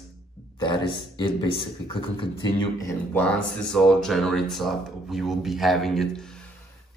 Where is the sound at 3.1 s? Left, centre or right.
Centre.